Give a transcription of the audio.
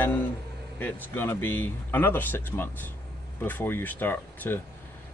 It's going to be another 6 months before you start to